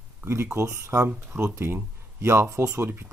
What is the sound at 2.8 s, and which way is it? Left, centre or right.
Speech, right.